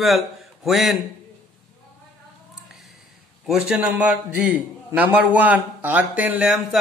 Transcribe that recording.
When? Question number G. Number 1, earthen lamps.